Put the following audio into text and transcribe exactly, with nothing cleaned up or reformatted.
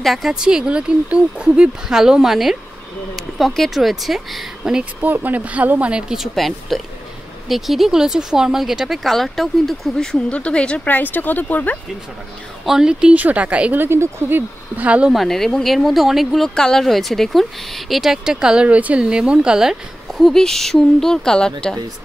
দেখাচ্ছি, এগুলো কিন্তু খুবই ভালো মানের, পকেট রয়েছে, মানে এক্সপোর্ট, মানে ভালো মানের কিছু প্যান্ট। তো দেখিয়ে দিই, এগুলো হচ্ছে ফর্মাল গেটআপে, কালারটাও কিন্তু খুবই সুন্দর। তবে এটার প্রাইসটা কত পড়বে? তিনশো টাকা। অনলি তিনশো টাকা। এগুলো কিন্তু খুবই ভালো মানের এবং এর মধ্যে অনেকগুলো কালার রয়েছে। দেখুন, এটা একটা কালার রয়েছে, লেমন কালার, খুবই সুন্দর কালারটা।